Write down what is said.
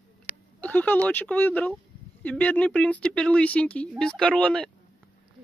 Хохолочек выдрал. И бедный принц теперь лысенький, без короны.